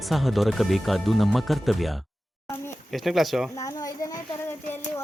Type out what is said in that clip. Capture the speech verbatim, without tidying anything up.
ಪ್ರೋತ್ಸಾಹ ದೊರಕಬೇಕಾದ್ದು ನಮ್ಮ ಕರ್ತವ್ಯ. ಎಷ್ಟನೇ ಕ್ಲಾಸು? ನಾನು ಐದನೇ ತರಗತಿಯಲ್ಲಿ.